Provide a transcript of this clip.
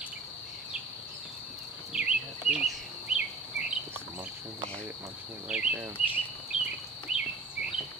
That leash. Just munching it right down.